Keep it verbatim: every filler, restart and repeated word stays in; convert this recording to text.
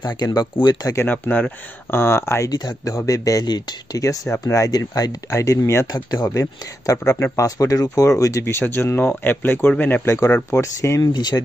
থাকেন বা কুয়েত থাকেন, আপনার আইডি থাকতে হবে ভ্যালিড, ঠিক আছে? আপনার আইডির আইডির মেয়াদ থাকতে হবে। তারপর আপনার পাসপোর্টের উপর ওই যে ভিসার জন্য অ্যাপ্লাই করবেন, অ্যাপ্লাই করার পর সেম ভিসা।